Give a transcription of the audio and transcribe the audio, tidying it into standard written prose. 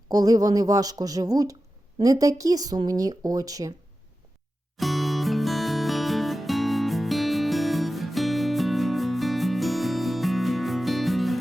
Коли вони важко живуть, не такі сумні очі.